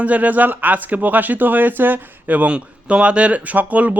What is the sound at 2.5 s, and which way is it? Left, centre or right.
Speech, right.